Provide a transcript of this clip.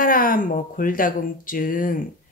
사람 뭐 골다공증,